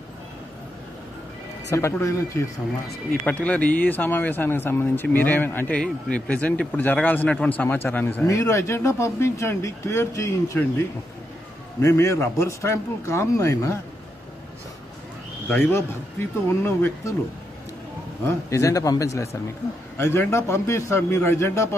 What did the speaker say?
ఎప్పుడైనా చేస్తామా? ఈ పర్టికులర్ ఈ సమావేశానికి సంబంధించి మీరేమైనా అంటే ప్రెసెంట్ ఇప్పుడు జరగాల్సినటువంటి సమాచారాన్ని సార్. మీరు ఎజెండా పంపించండి, క్లియర్ చేయించండి. మేమే రబ్బర్ స్టాంపులు కామ్నైనా, దైవ భక్తితో ఉన్న వ్యక్తులు. ఎజెండా పంపించలేదు సార్ మీకు? ఎజెండా పంపిస్తారు, మీరు ఎజెండా.